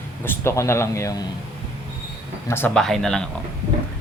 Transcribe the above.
Gusto ko na lang yung nasa bahay na lang ako.